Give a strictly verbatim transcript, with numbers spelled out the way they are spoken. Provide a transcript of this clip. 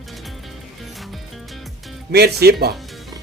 เมตรสิบบ่